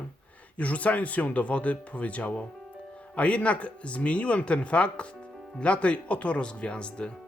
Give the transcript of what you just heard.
i rzucając ją do wody, powiedziało: A jednak zmieniłem ten fakt dla tej oto rozgwiazdy.